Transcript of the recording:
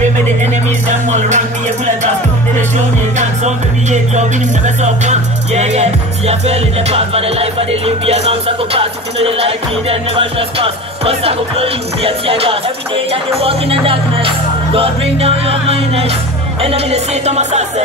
Me the enemies them all around me a bullet gas. They show me a gun, some baby yeah, your being never so plan. Yeah. See I fell in the past, but the life I dey live, be a long psychopath. If you know they like me, then never trespass. Cause I go blow you, be a tear gas. Every day I dey walk in the darkness. God bring down your minus. Enemy they say Thomas.